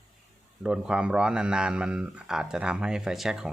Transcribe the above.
โดนความร้อนนานๆ มันอาจจะทำให้ไฟแช็กของ